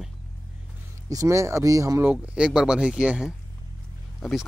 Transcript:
इसमें अभी हम लोग एक बार बंधाई किए हैं। अभी इसका।